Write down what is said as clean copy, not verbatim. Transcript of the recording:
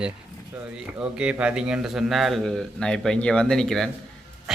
சரி, ஓகே. பார்த்தீங்கன்னு சொன்னால் நான் இப்போ இங்கே வந்து நிற்கிறேன்.